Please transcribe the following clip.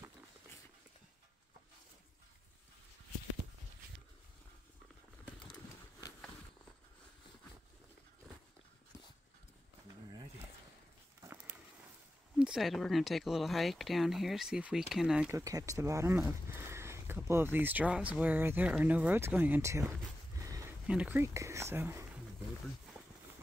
Alrighty. Decided we're going to take a little hike down here, see if we can go catch the bottom of a couple of these draws where there are no roads going into, and a creek. So. Vapor.